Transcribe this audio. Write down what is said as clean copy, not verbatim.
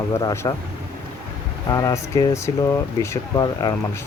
বাজারে আসা। আর আজকে ছিল বৃহস্পতিবার, আর মানুষ।